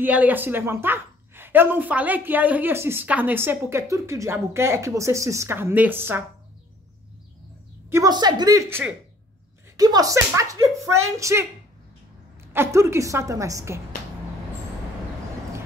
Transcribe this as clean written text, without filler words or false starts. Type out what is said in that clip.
Ela ia se levantar? Eu não falei que ela ia se escarnecer, porque tudo que o diabo quer é que você se escarneça. Que você grite. Que você bate de frente. É tudo que Satanás quer.